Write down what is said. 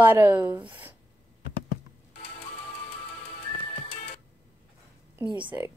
Lot of music.